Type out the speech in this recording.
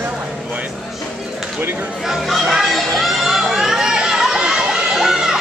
Dwight Whitaker.